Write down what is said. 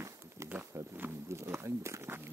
Ich gesagt hatte, die sind bloß alle eingefroren.